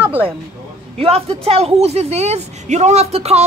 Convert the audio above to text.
Problem. You have to tell whose it is. You don't have to call.